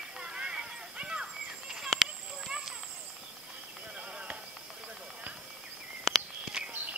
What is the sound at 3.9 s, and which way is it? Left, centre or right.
Horse, right.